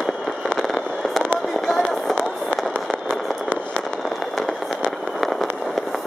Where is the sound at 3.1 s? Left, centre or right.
Left.